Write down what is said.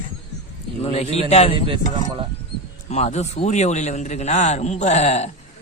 இவ்வளோ ஹீட்டாக பெருசு தான் போல. ஆமா, அதுவும் சூரிய ஒளியில வந்திருக்குன்னா ரொம்ப.